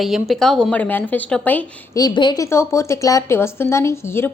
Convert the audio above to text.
ఎంపిక, ఉమ్మడి మేనిఫెస్టోపై ఈ భేటీతో పూర్తి క్లారిటీ వస్తుందని ఇరు